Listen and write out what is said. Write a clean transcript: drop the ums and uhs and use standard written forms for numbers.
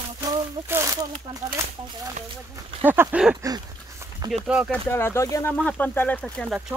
Todas las pantaletas están quedando de vuelta. Yo creo que entre las dos llenamos a pantaletas que anda.